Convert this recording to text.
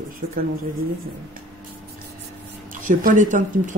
Ce calendrier. Je sais pas les teintes qui me